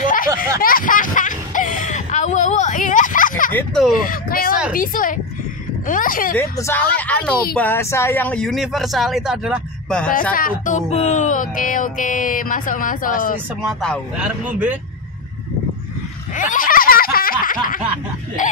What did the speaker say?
Awo iya. Gitu. Kayak wong bisu ya. Gitu, soalnya anu bahasa yang universal itu adalah bahasa tubuh. Oke, masuk. Pasti semua tahu. Arep ngombe.